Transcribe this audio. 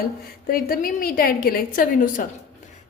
तर इथं मी मीठ ॲड केलं आहे चवीनुसार.